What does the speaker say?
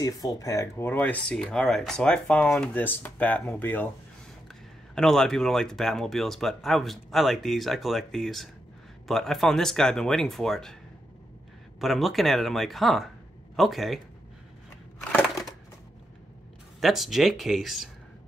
A full peg. What do I see? All right, so I found this Batmobile. I know a lot of people don't like the Batmobiles, but I like these. I collect these. But I found this guy. I've been waiting for it. But I'm looking at it. I'm like, huh, okay. That's J-Case.